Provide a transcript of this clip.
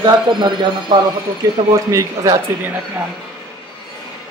Mert ugye annak vállalható képe volt, míg az LCD-nek nem.